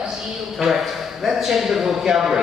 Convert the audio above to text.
Correct. Let's check the vocabulary.